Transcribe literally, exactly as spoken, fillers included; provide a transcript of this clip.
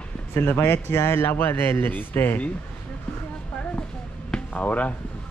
Se nos vaya a tirar el agua del Sí, este. Sí. Ahora.